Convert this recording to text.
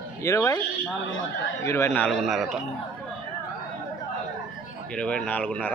20 24.5తో. 24.5.